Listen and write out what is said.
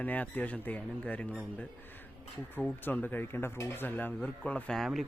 തന്നെ അത്യാവശ്യം തേനും കാര്യങ്ങളും ഉണ്ട്, ഫ്രൂട്ട്സ് ഉണ്ട്, കഴിക്കേണ്ട ഫ്രൂട്ട്സ് എല്ലാം ഇവർക്കുള്ള ഫാമിലി.